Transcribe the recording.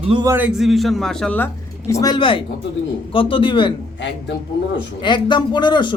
ব্লুবার exhibition মাশাল্লাহ। ইসমাইল ভাই, কত দিব? কত দিবেন? একদম 1500। একদম 1500।